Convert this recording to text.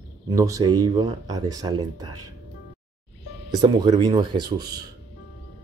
No se iba a desalentar. Esta mujer vino a Jesús.